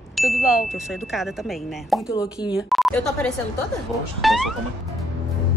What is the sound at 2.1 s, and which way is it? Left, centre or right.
Speech, centre.